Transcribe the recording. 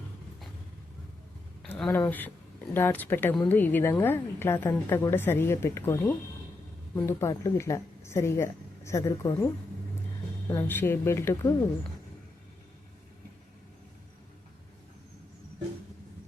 మనం డాట్స్ పెట్టకముందు ఈ విధంగా క్లాత్ అంతా కూడా సరిగా పెట్టుకొని ముందు పార్ట్లు ఇట్లా సరిగా సదురుకొని మనం షేప్ బెల్ట్కు.